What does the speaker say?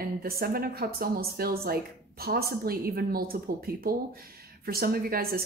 And the Seven of Cups almost feels like possibly even multiple people. For some of you guys, this